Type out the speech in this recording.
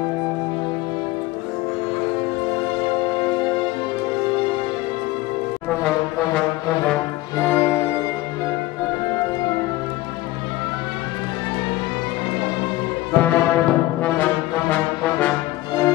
(no speech)